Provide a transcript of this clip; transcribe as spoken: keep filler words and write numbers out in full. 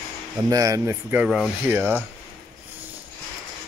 And then if we go round here,